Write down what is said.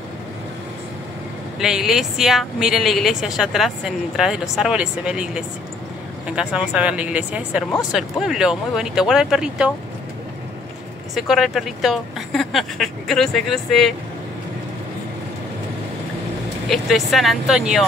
La iglesia, miren la iglesia allá atrás, detrás de los árboles se ve la iglesia. Alcanzamos a ver la iglesia. Es hermoso el pueblo, muy bonito. Guarda el perrito. Que se corre el perrito. Cruce, cruce. Esto es San Antonio.